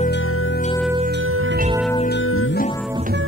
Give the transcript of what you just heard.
(no speech)